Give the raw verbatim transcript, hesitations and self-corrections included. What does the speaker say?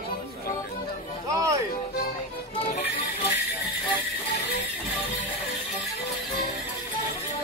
Time!